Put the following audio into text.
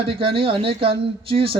ठिकाणी अनेकांची.